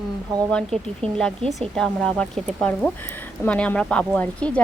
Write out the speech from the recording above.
ভগবানকে টিফিন লাগিয়ে সেটা আমরা আবার খেতে পারবো, মানে আমরা পাবো আর কি।